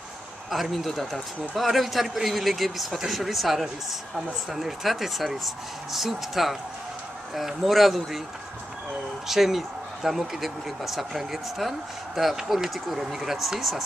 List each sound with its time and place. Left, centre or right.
0.5 s a man's voice: centre
9.3 s a man's voice: centre